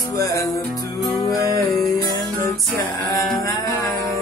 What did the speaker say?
Swept away in the tide.